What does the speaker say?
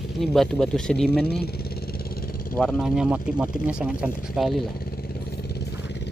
Ini batu-batu sedimen nih, warnanya, motif-motifnya sangat cantik sekali lah.